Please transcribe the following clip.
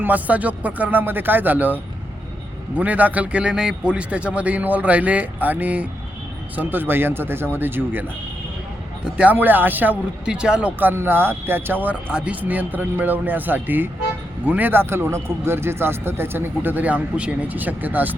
मस्साजोग प्रकरणामध्ये काय झालं? गुन्हे दाखल केले नाही, पोलीस त्याच्यामध्ये इन्व्हॉल्व राहिले आणि संतोष भाई यांचा त्याच्यामध्ये जीव गेला. तर त्यामुळे अशा वृत्तीच्या लोकांना त्याच्यावर आधीच नियंत्रण मिळवण्यासाठी गुन्हे दाखल होणं खूप गरजेचं असतं. त्याच्याने कुठेतरी अंकुश येण्याची शक्यता असते.